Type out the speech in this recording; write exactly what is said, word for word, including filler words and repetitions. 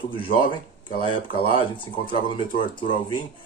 Tudo jovem, aquela época lá, a gente se encontrava no metrô Arthur Alvim.